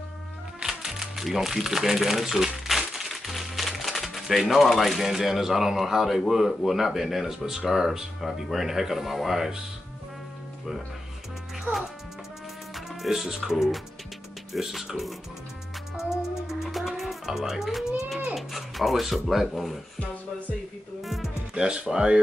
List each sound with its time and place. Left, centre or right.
0.6 s music: centre
4.4 s speech: centre
12.7 s speech: centre
20.0 s speech: left
21.0 s speech: centre
21.5 s speech: centre